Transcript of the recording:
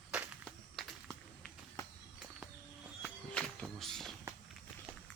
Avtobus.